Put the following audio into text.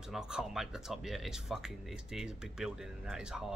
And I can't make the top yet. It is a big building and that is hard.